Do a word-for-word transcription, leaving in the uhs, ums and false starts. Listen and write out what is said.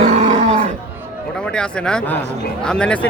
মোটামুটি আছে না? আমদানি আজকে।